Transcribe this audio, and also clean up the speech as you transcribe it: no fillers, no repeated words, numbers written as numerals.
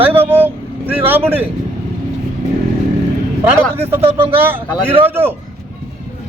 దైవము శ్రీరాముని ప్రాణప్రతిష్ఠ సందర్భంగా ఈరోజు.